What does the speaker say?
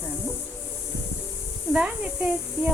Ver nefes.